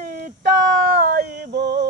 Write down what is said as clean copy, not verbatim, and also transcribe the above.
মিটাইব।